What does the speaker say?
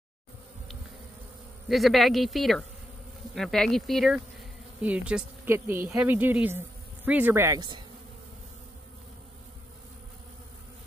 There's a baggie feeder. And a baggie feeder, you just get the heavy-duty freezer bags.